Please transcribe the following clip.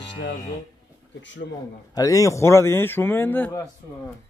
Ishlar zo'r, kuchli mollar. Hali eng xo'radigan shumi endi? Xo'rasi shu, ha.